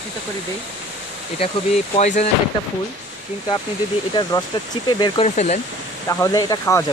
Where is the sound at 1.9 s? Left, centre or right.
Left.